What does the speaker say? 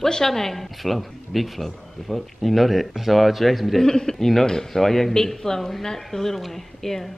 What's your name? Flo. Big Flo. The fuck? You know that. So why would you ask me that? You know that. So why you ask me that? Big Flo, not the little one. Yeah.